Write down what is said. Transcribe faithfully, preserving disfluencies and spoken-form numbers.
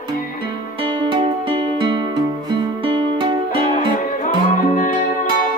You. I had all of them.